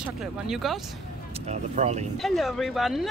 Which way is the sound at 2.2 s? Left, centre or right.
Centre.